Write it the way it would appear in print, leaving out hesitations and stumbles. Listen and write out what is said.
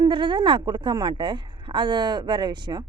நான் கொடுக்க மாட்டேன், அது வேறு விஷயம்.